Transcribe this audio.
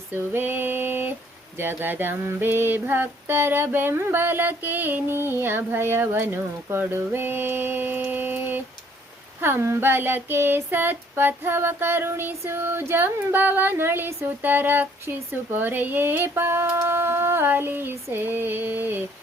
ಜಗದಂಬೆ ಭಕ್ತರ ಬೆಂಬಲಕ್ಕೆ ನೀ ಅಭಯವನು ಕೊಡುವೆ. ಹಂಬಲಕ್ಕೆ ಸತ್ಪಥವ ಕರುಣಿಸು, ಜಂಬವ ನಳಿಸುತ್ತ ರಕ್ಷಿಸು, ಪೊರೆಯೇ ಪಾಲಿಸೆ.